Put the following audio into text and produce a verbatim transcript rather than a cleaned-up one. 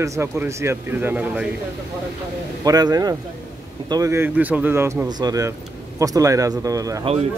छ क्रोएसियातिर जानको लागि? परेको छैन? तपाईँको एक दुई शब्द जाओस् न त सर यार, कस्तो लागिरहेछ तपाईँलाई? How?